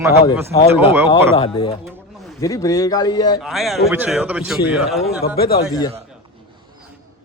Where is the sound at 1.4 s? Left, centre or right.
Centre.